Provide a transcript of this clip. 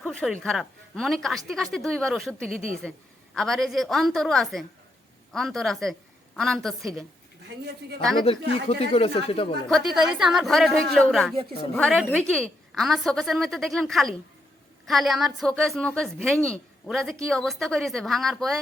খুব শরীর খারাপ, মনে কাশতে কাশতে দুইবার ওষুধ তুলে দিয়েছে। আবার এই যে অন্তরও আছে, অন্তর আছে, অনন্ত ছেলে। আপনাদের কি ক্ষতি করেছে সেটা বলেন। ক্ষতি করেছে, আমার ঘরে ঢুকলো ওরা, ঘরে ঢুকি আমার শোকেসের মধ্যে দেখলাম খালি খালি, আমার শোকেস মোকেস ভেঙে ওরা যে কি অবস্থা করেছে, ভাঙার পরে।